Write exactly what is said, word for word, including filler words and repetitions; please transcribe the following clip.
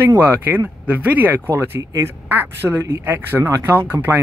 Working. The video quality is absolutely excellent. I can't complain.